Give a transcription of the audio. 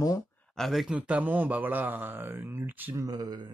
Avec notamment, bah voilà, une ultime